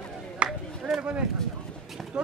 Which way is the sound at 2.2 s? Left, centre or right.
Right.